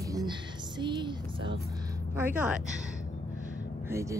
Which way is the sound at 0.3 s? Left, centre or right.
Centre.